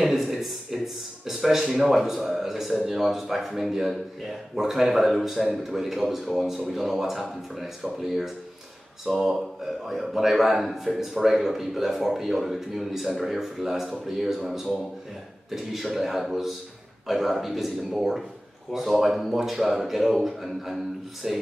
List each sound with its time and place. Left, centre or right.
0.0 s speech: centre